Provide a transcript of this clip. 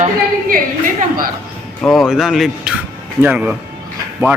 ஓ, இதான் லிஃப்ட். இங்கே.